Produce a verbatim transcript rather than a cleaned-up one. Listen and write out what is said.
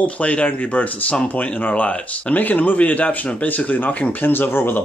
Played Angry Birds at some point in our lives. And making a movie adaptation of basically knocking pins over with a